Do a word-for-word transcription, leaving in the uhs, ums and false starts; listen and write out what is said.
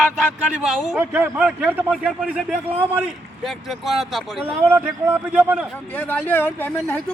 તાત્કાલિક આવું. હવે ઘેર મારા ઘેર તમારે ઘેર પડી છે, બેગ લાવો મારી. બેગ ઠેકવાના હતા પડી. તો લાવો, ઠેકોડો આપી દો મને. બે ગાલીઓ પેમેન્ટ નહીં.